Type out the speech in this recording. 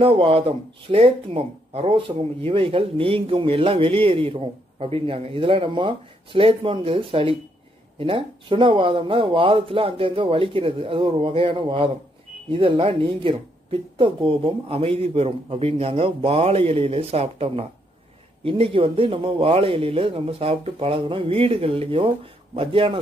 வாதம், ஸ்லேத்மம், அரோசகம் இவைகள் நீங்கும், எல்லாம் வெளியேறிடும் அப்படிங்காங்க. இதெல்லாம் நம்ம ஸ்லேத்மங்கிறது சளி. ஏன்னா சுணவாதம்னா வாதத்தில் அங்கங்கே வலிக்கிறது, அது ஒரு வகையான வாதம். இதெல்லாம் நீங்கிரும். பித்த கோபம் அமைதி பெறும் அப்படிங்காங்க வாழை இலையில சாப்பிட்டோம்னா. இன்னைக்கு வந்து நம்ம வாழை இலையில நம்ம சாப்பிட்டு பழகணும். வீடுகள்லையும் மத்தியான.